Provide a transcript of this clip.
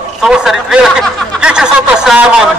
Szó szerint véletlen kicsúszott a számon.